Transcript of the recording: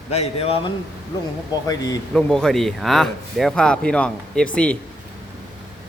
ได้แต่ว่ามันลงบ่ค่อยดี ลงบ่ค่อยดีอ่ะเดี๋ยวพาพี่น้อง FC